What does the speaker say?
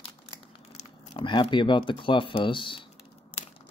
I'm happy about the Cleffas.